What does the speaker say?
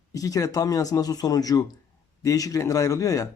İki kere tam yansıması sonucu değişik renklere ayrılıyor ya.